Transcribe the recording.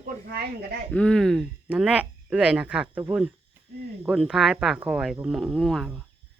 ก้นพายมันก็ได้ นั่นแหละ เอื้อยน่ะคักตัวพุ่น ก้นพายป่าคอย ผมหมองงัวบ่